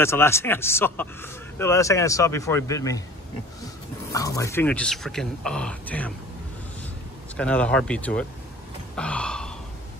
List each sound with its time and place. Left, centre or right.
0.0 s speech: centre
4.1 s speech: centre
7.3 s speech: centre
8.9 s gasp: centre